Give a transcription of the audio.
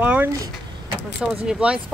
Orange when someone's in your blind spot.